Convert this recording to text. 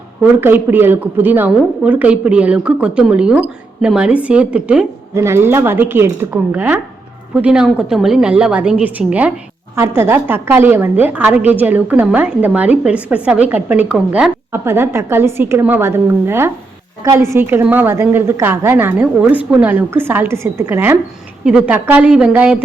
ஒரு கைப்பிடி அளவுக்கு புதினாவும் ஒரு கைப்பிடி அளவுக்கு கொத்தமல்லியும் இந்த மாதிரி சேர்த்துட்டு அதை நல்லா வதக்கி எடுத்துக்கோங்க. புதினாவும் கொத்தமல்லி நல்லா வதங்கிருச்சுங்க. அடுத்ததாக தக்காளியை வந்து அரை கேஜி அளவுக்கு நம்ம இந்த மாதிரி பெருசு பெருசாகவே கட் பண்ணிக்கோங்க. அப்போ தான் தக்காளி சீக்கிரமாக வதங்குங்க. தக்காளி சீக்கிரமாக வதங்குறதுக்காக நான் ஒரு ஸ்பூன் அளவுக்கு சால்ட்டு சேர்த்துக்கிறேன். இது தக்காளி வெங்காயத்துக்கு.